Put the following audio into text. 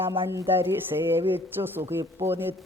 മൺതരി സേവിച്ചു സുഖിപ്പു.